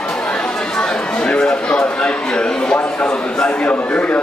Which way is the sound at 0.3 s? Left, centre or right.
Centre.